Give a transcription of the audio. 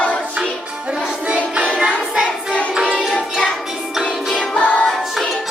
Очі, рушники нам серце гріють, як пісні дівочі.